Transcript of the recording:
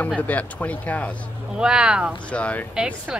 With about 20 cars. Wow. So excellent.